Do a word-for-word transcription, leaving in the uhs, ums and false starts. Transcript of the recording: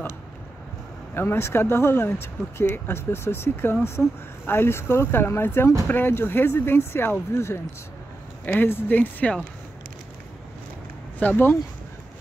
É uma escada rolante, porque as pessoas se cansam, aí eles colocaram, mas é um prédio residencial, viu, gente? É residencial. Tá bom?